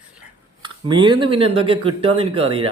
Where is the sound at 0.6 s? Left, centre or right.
Centre.